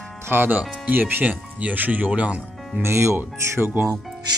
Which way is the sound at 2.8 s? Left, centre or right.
Right.